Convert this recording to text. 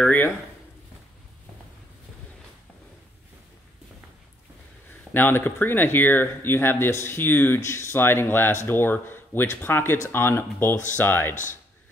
Area. Now on the Caprina here, you have this huge sliding glass door which pockets on both sides.